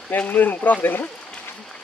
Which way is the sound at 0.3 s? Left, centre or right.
Left.